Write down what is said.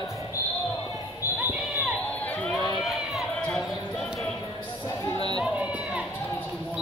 Two red. Tyler Decker, second call to mat 21.